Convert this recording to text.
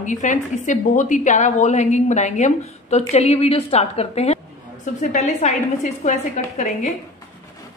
Friends, इससे बहुत ही प्यारा वॉल हैंगिंग बनाएंगे हम। तो चलिए वीडियो स्टार्ट करते हैं। सबसे पहले साइड में से इसको ऐसे कट करेंगे।